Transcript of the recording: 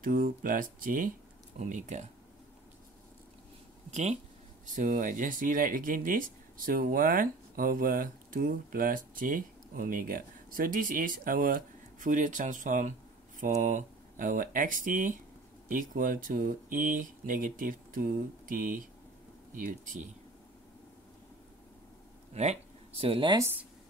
2 plus j omega. Okay, so I just rewrite again this. So 1 over 2 plus j omega. So this is our Fourier transform for our xt equal to e negative 2t ut. Right, so let's